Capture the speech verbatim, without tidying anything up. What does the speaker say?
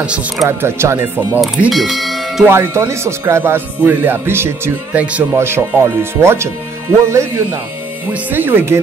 And subscribe to our channel for more videos. To our returning subscribers, we really appreciate you. Thanks so much for always watching. We'll leave you now. We'll see you again.